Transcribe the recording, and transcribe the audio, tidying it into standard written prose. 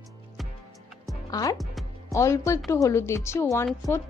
আর অল্প একটু হলুদ দিচ্ছি, 1/4।